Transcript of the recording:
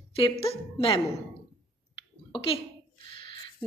Fifth memo. Okay.